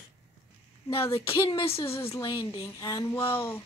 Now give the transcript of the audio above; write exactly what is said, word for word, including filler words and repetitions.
Now the kid misses his landing, and well,